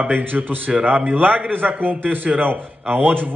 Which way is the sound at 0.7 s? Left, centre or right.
Right.